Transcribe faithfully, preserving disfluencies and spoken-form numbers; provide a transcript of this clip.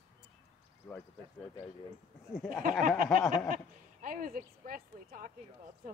You like the picture I tagged you in? I was expressly talking about something.